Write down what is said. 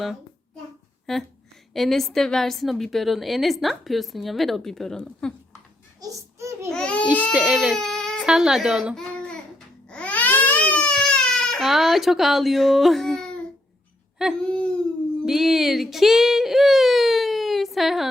Heh. Enes de versin o biberonu. Enes ne yapıyorsun ya? Ver o biberonu. Hı. İşte bir. İşte evet. Salla hadi oğlum. Aa, çok ağlıyor. Heh. 1, 2, 3. Serhan.